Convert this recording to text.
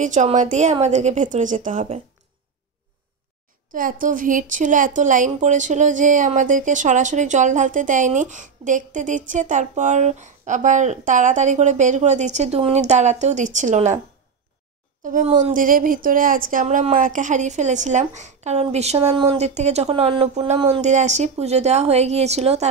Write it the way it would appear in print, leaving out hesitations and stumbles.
জমা দিয়ে আমাদেরকে ভেতরে যেতে হবে। তো এত ভিড় ছিল, এত লাইন পড়েছিল যে আমাদেরকে সরাসরি জল ঢালতে দেয়নি, দেখতে দিচ্ছে, তারপর আবার তাড়াতাড়ি করে বের করে দিচ্ছে, 2 মিনিট দাঁড়াতেও দিচ্ছিল না। তবে মন্দিরের ভিতরে আজকে আমরা মাকে হারিয়ে ফেলেছিলাম, কারণ বিশ্বনাথ মন্দির থেকে যখন অন্নপূর্ণা মন্দিরে আসি পুজো দেওয়া হয়ে গিয়েছিল।